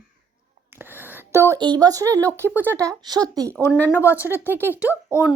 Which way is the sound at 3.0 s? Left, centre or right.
Right.